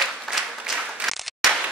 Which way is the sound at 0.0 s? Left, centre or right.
Centre.